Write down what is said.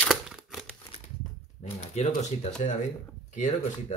Venga, quiero cositas, ¿eh, David? Quiero cositas.